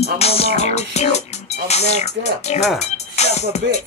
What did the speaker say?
I'm on my own shit. I'm maxed out. Huh. Suck a bitch.